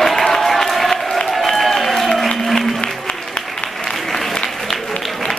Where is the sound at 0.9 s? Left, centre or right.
Centre.